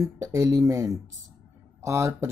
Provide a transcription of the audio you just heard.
Elements are.